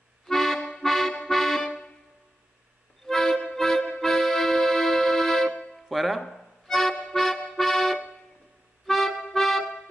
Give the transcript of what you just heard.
Fuera.